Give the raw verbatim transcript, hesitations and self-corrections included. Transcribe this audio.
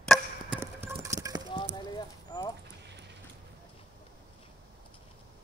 Saa neljä. Joo.